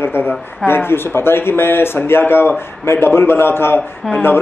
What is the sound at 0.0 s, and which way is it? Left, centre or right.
A woman's voice, left.